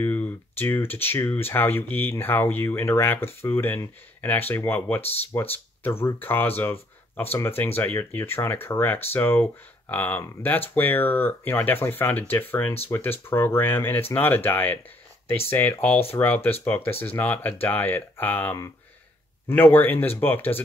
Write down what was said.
do to choose how you eat and how you interact with food, and actually what's the root cause of some of the things that you're trying to correct. So that's where, I definitely found a difference with this program, and it's not a diet. They say it all throughout this book. This is not a diet. Nowhere in this book does it